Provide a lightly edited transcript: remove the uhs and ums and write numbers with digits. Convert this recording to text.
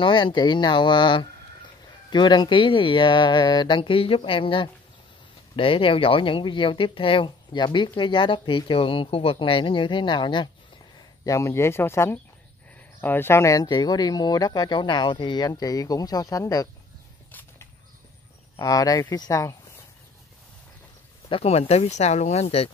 Nói anh chị nào chưa đăng ký thì đăng ký giúp em nha, để theo dõi những video tiếp theo và biết cái giá đất thị trường khu vực này nó như thế nào nha, và mình dễ so sánh. Sau này anh chị có đi mua đất ở chỗ nào thì anh chị cũng so sánh được. Đây phía sau đất của mình tới phía sau luôn á anh chị.